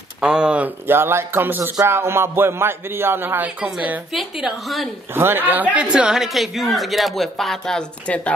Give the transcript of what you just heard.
Y'all like, comment, subscribe on my boy Mike video. Y'all know how to come in. 50 to 100. 100, 50 to 100K views and get that boy 5,000 to 10,000.